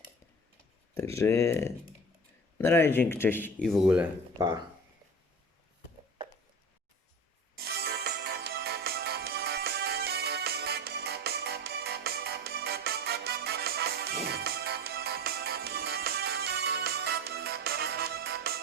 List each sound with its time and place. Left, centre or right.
0.9 s speech: centre
3.7 s speech: centre
7.5 s music: right